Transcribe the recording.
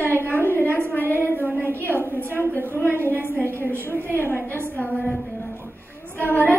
Տարեկանում նրանց մայրերը դոնակի օգնությամբ կտրում են իրենց ներքևի շուրթը և այնտեղ սկավառակ տեղադրում։ Սկավառակը։